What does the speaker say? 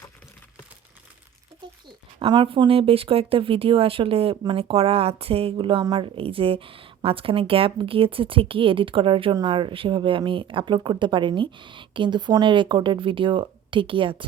এটা কি? আমার ফোনে বেশ কয়েকটা ভিডিও আসলে মানে করা আছে, এগুলো আমার এই যে মাঝখানে গ্যাপ গিয়েছে ঠিকই, এডিট করার জন্য আর সেভাবে আমি আপলোড করতে পারিনি, কিন্তু ফোনে রেকর্ডেড ভিডিও ঠিকই আছে।